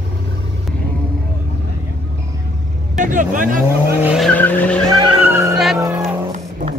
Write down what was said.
Set.